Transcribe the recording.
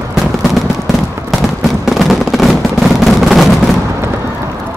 (no speech)